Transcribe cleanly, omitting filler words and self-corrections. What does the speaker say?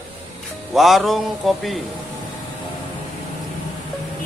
Warung kopi.